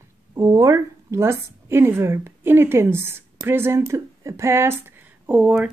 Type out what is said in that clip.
Or plus any verb, any tense, present, past or.